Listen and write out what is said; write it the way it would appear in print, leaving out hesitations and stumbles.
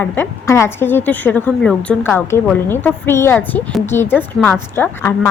আর আজকে যেহেতু সেরকম লোকজন কাউকে বলিনি, তো ফ্রি আছি, গিয়ে জাস্ট মাছটা আর।